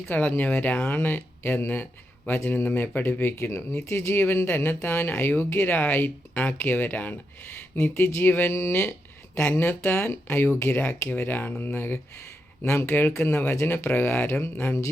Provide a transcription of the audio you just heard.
കളഞ്ഞവരാണ് എന്ന് വചനം നമ്മെ പഠിപ്പിക്കുന്നു. നിത്യജീവൻ തന്നെത്താൻ അയോഗ്യരായി ആക്കിയവരാണ്. നിത്യജീവന് തന്നെത്താൻ അയോഗ്യരാക്കിയവരാണെന്ന് നാം കേൾക്കുന്ന വചനപ്രകാരം നാം.